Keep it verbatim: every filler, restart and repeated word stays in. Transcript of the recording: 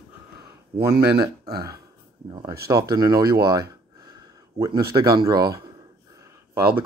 One minute, uh, you know, I stopped in an O U I, witnessed a gun draw, filed the